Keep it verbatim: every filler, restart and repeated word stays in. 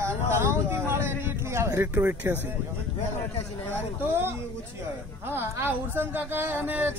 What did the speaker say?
ત્યાં સુધી માળે એટલી આવે. રેટ્રો અઠ્યાસી. તો હા, આ હુરસંગ કાકા અને.